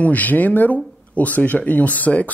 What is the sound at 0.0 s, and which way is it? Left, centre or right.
Speech, left.